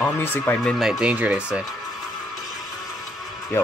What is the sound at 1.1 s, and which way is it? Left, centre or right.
Speech, centre.